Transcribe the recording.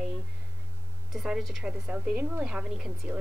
I decided to try this out. They didn't really have any concealer.